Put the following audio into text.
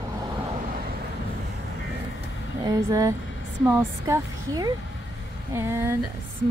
There's a small scuff here and a